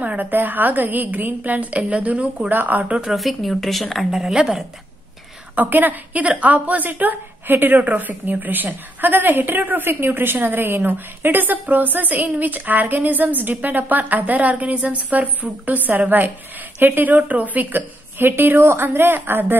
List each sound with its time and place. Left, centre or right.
0.0 s a woman's voice: right
0.3 s a woman's voice: right
2.5 s a woman's voice: right
3.2 s a woman's voice: centre
5.6 s a woman's voice: right
6.2 s a woman's voice: right
6.9 s a woman's voice: right
9.8 s a woman's voice: right
16.8 s a woman's voice: right
17.1 s a woman's voice: right
17.7 s a woman's voice: right